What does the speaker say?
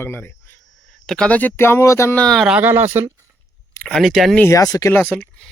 लागणार आहे. तर कदाचित त्यामुळं त्यांना राग आला असेल आणि त्यांनी हे असं केलं असेल.